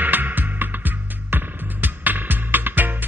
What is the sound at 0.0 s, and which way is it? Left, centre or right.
Music, right.